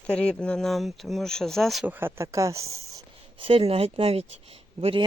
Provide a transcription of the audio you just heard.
Потрібно нам, тому що засуха така сильна, геть навіть бур'ян.